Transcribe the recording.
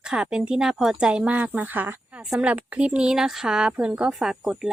ค่ะเป็นที่น่าพอใจมากนะคะสำหรับคลิปนี้นะคะ เพิ่นก็ฝากกดไล